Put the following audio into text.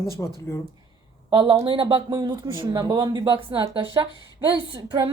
Yanlış mı hatırlıyorum? Vallahi ona yine bakmayı unutmuşum ben. Babam bir baksın arkadaşlar. Ve Premier